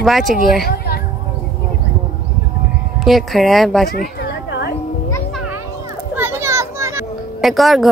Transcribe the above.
बच गया, ये खड़ा है, बच गया। एक और।